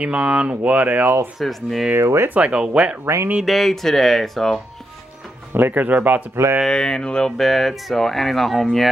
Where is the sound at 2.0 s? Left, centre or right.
Right.